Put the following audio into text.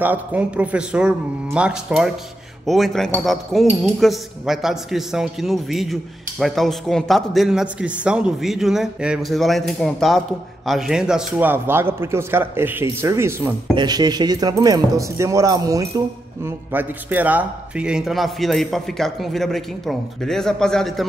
Com o professor Max Torque ou entrar em contato com o Lucas, vai estar a descrição aqui no vídeo, vai estar os contatos dele na descrição do vídeo, né? Vocês vão lá, entram em contato, agenda a sua vaga, porque os caras é cheio de serviço, mano. É cheio, cheio de trampo mesmo. Então se demorar muito, vai ter que esperar, entra na fila aí pra ficar com o virabrequim pronto. Beleza, rapaziada? E também